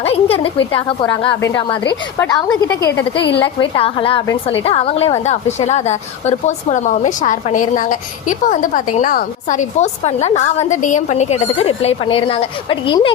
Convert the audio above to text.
இங்கேருந்து குவிட் ஆக போகிறாங்க அப்படின்ற மாதிரி. பட் அவங்க கிட்ட கேட்டதுக்கு இல்லை, குவிட் ஆகலை அப்படின்னு சொல்லிட்டு அவங்களே வந்து அஃபிஷியலாக அதை ஒரு போஸ்ட் மூலமாகவுமே ஷேர் பண்ணியிருந்தாங்க. இப்போ வந்து பார்த்தீங்கன்னா, சாரி, போஸ்ட் பண்ணல, நான் வந்து டிஎம் பண்ணி கேட்டதுக்கு ரிப்ளை பண்ணியிருந்தாங்க. பட் இன்னைக்கு